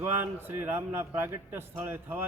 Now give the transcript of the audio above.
ભગવાન શ્રી રામના પ્રાગટ્ય સ્થળે થવા.